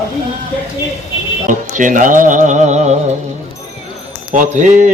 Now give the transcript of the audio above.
হচ্ছে না পথে।